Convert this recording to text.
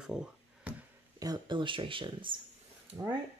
Illustrations. All right.